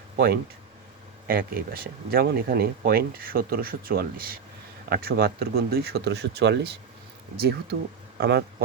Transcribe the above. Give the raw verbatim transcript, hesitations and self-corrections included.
Point এক এই পাশে। যেমন এখানে পয়েন্ট সতেরোশো চুয়াল্লিশ, আটশো বাহাত্তর গুণ দুই সতেরোশো চুয়াল্লিশ। যেহেতু আমার।